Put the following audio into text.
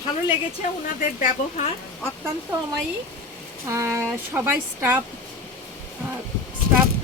ভালো লেগেছে ওনাদের ব্যবহার, অত্যন্ত অমায়িক। সবাই স্টাফ।